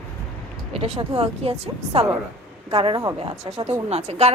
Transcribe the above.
এটার সাথে কি আছে? সালোয়ার, গারারা হবে। আচ্ছা, সাথে ওড়না আছে। গারারা।